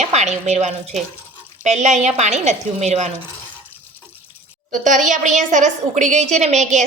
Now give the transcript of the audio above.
પાણી ઉમેરવાનું છે. પહેલાં અહીંયા પાણી નથી ઉમેરવાનું. તો તરી આપણી અહીંયા સરસ ઉકળી ગઈ છે ને મેં ગેસ